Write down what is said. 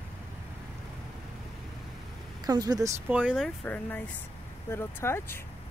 Comes with a spoiler for a nice little touch.